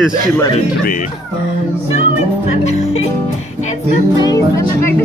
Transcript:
Is she led it to be? No, it's the face and the fact that